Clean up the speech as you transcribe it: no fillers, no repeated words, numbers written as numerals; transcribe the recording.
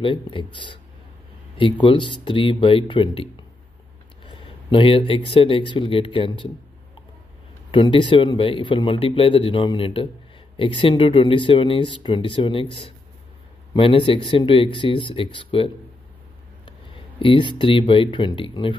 X equals 3 by 20. Now here x and x will get cancelled. 27 by, if I multiply the denominator, x into 27 is 27x minus x into x is x square is 3 by 20. Now if